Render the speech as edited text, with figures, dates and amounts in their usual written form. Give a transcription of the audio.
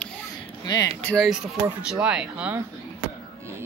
Man, today's the 4th of July, huh?